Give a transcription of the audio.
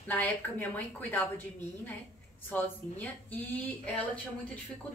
Na época minha mãe cuidava de mim, né, sozinha, e ela tinha muita dificuldade.